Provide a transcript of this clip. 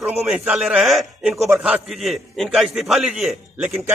में हिस्सा ले रहे हैं, इनको बर्खास्त कीजिए, इनका इस्तीफा लीजिए। लेकिन।